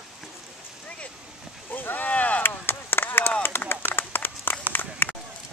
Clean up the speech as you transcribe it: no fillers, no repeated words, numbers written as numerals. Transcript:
Take it. Yeah. Good job.